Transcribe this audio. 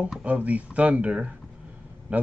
of the Thunder.